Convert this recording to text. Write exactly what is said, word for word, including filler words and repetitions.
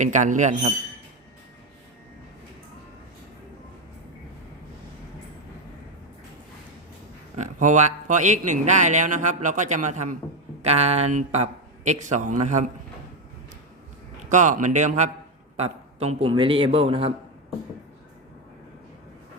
เป็นการเลื่อนครับ อ่ะพอวะพอ x หนึ่งได้แล้วนะครับ เราก็จะมาทำการปรับ x สองนะครับ ก็เหมือนเดิมครับ ปรับตรงปุ่ม variable นะครับ